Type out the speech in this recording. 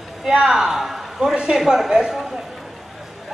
ત્યાં ખુરશી પર બેસવું છે.